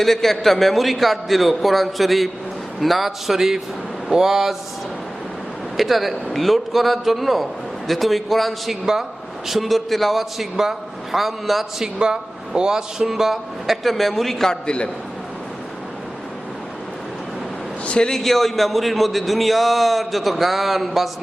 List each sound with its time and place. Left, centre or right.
0.0 s a man's voice: centre
5.7 s a man's voice: centre
11.9 s a man's voice: centre
17.8 s a sound: left
18.1 s a man's voice: centre